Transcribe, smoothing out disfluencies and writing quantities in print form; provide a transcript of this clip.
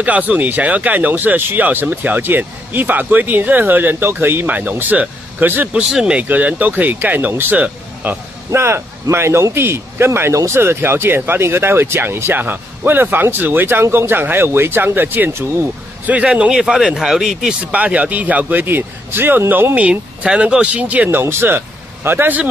告诉你，想要盖农舍需要什么条件？依法规定，任何人都可以买农舍，可是不是每个人都可以盖农舍啊。那买农地跟买农舍的条件，法鼎哥待会讲一下哈。为了防止违章工厂还有违章的建筑物，所以在农业发展条例第18条第1条规定，只有农民才能够新建农舍啊，但是。